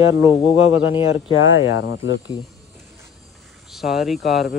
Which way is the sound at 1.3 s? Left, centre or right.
Left.